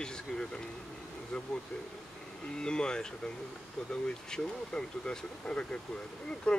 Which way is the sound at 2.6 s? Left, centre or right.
Centre.